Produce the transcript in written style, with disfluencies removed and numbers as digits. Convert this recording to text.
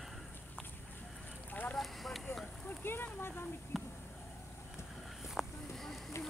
Agarra cualquiera. Cualquiera nomás dan.